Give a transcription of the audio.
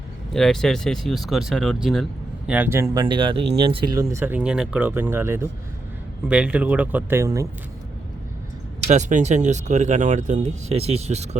Right side చేసి చూసుకోరు sir, original, accident బండి కాదు. ఇంజన్ సిల్ ఉంది సార్, ఇంజన్ ఎక్కడ ఓపెన్ కాలేదు. బెల్టులు కూడా కొత్తవి ఉన్నాయి. సస్పెన్షన్ చూసుకోరు, కనబడుతుంది. చేసి చూసుకోరు.